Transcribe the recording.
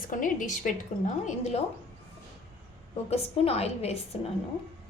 తీసుకొని డిష్ పెట్టుకున్నా. ఇందులో ఒక స్పూన్ ఆయిల్ వేస్తున్నాను.